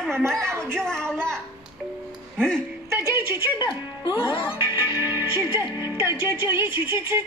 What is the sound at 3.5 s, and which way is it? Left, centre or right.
Speech, left.